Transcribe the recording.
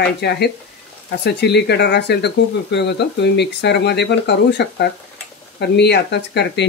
करायचे आहेत. असं चिली कटर असेल तर खूप उपयोग होतो. तुम्ही मिक्सरमध्ये पण करू शकतात, पण मी आताच करते.